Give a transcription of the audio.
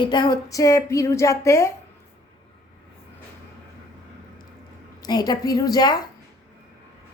এটা হচ্ছে পিরুজাতে, এটা পিরুজা।